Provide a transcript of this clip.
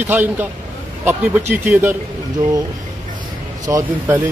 था इनका, अपनी बच्ची थी इधर जो 7 दिन पहले।